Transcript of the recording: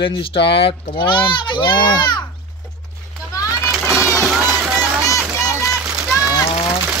Challenge start, come on, come on.